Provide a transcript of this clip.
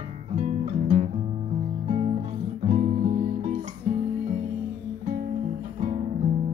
(no speech)